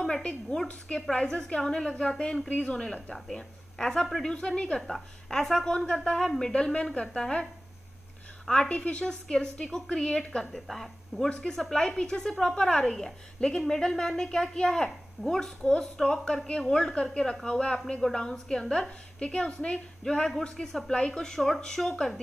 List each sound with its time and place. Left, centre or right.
0.2 s a woman's voice: left
8.5 s a woman's voice: centre
9.0 s a woman's voice: centre
20.9 s a woman's voice: centre